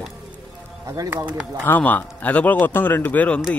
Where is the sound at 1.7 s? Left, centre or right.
Left.